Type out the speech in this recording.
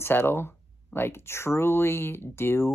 Settle, like truly do.